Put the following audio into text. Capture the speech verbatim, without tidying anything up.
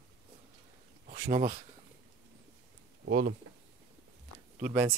Bak şuna bak. Oğlum. Dur ben